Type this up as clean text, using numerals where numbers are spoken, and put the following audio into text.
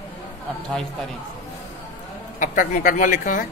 28 तारीख से। अब तक मुकदमा लिखा है?